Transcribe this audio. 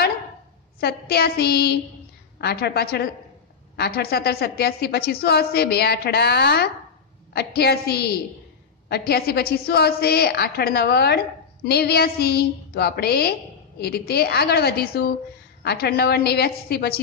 87. આઠડ પાછળ આઠડ સાતડ 87 પછી શું આવશે? બે આઠડા 88. 88 પછી શું આવશે? આઠડ નવડ 89. તો આપણે એ રીતે આગળ વધીશું. આઠડ નવડ 89 પછી.